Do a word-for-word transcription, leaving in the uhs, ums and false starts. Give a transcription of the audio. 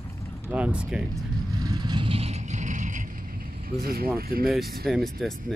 Landscape. This is one of the most famous destinations.